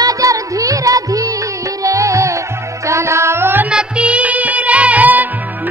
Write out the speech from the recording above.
नजर धीरे धीरे, चलाओ न तीरे।